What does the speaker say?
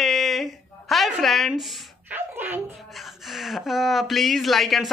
Hi friends. Hi friends. Please like and.